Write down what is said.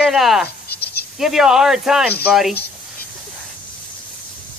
Give you a hard time, buddy.